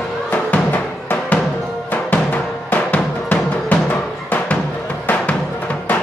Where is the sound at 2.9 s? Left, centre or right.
Left.